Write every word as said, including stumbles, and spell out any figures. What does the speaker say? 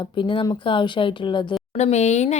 പിന്നെ നമുക്ക് ആവശ്യമായിട്ടുള്ളത് നമ്മുടെ മെയിൻ.